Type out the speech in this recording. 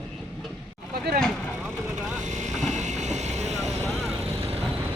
పక్కరండి.